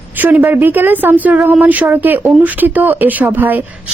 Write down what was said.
শনিবার বিকেলে শামসুর রহমান সড়কে অনুষ্ঠিত এ সভায়।